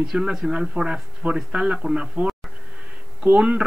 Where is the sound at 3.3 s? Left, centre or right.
Centre.